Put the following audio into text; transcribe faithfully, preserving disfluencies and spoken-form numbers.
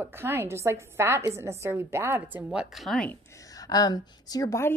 Kind. Just like fat isn't necessarily bad, it's in what kind. Um, so your body